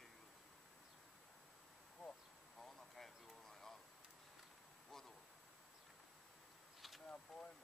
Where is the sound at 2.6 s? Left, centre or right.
Centre.